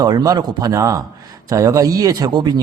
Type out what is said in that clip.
얼마를 곱하냐? 자, 여기가 2의 제곱이니까.